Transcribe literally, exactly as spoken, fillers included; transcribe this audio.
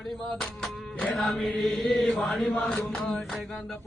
മാതും. ഏണാമിഴി വാണിമാതും. ഏകാന്ത.